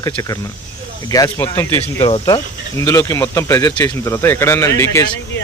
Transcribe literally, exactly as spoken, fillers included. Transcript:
చక్కర్న gas మొత్తం తీసిన తర్వాత, ఇందులోకి మొత్తం ప్రెజర్ చేసిన తర్వాత ఎక్కడైనా లీకేజ్.